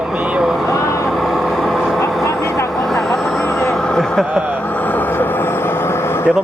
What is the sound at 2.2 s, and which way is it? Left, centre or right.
Vehicle, left.